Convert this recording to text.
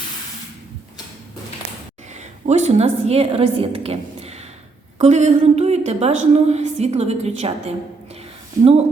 Ось у нас є розетки. Коли ви ґрунтуєте, бажано світло виключати. Ну,